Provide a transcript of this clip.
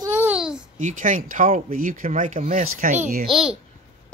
You can't talk, but you can make a mess, can't you?